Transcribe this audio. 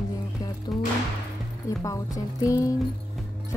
ये हो गया 2, ये पाउच हैं 3।